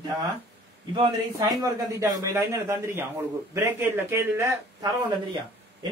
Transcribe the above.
இப்போ வந்து சைன் வர்க்கம் தீட்டாங்க மேல என்ன தந்திருக்கேன் உங்களுக்கு பிரேக்கெட்ல கேள்வியில தரவு தந்திருக்கேன்.